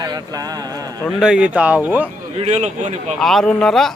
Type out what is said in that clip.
రెండో ఈత ఆవు. వీడియోలో ఫోన్. 6.5.